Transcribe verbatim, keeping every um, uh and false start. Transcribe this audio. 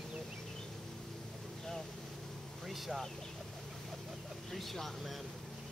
I can tell. Pre-shot. Pre-shot, man.